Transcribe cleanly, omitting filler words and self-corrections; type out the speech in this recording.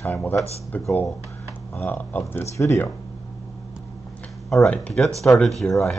Time? Well, that's the goal of this video. All right, to get started here, I